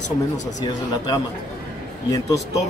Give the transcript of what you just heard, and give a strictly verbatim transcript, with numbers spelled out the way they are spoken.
O menos así es la trama. Y entonces todo.